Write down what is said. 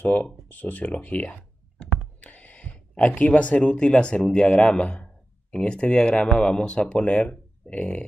Sociología. Aquí va a ser útil hacer un diagrama. En este diagrama vamos a poner